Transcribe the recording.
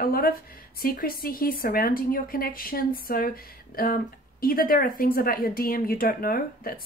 A lot of secrecy here surrounding your connection. So either there are things about your DM you don't know that